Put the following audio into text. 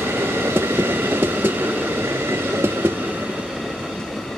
(no speech)